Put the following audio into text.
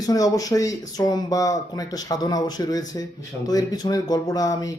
পিছনে অবশ্যই শ্রম বা কোনো একটা সাধনা অবশ্যই রয়েছে। তো এর পিছনের গল্পটা আমি।